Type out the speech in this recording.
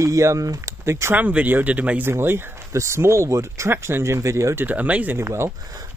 The tram video did amazingly. The Smallwood traction engine video did amazingly well.